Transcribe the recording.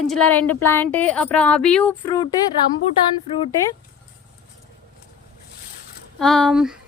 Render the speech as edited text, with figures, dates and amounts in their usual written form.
ரெண்டு பிளான்ட்டு, அப்புறம் abiu fruit, rambutan fruit.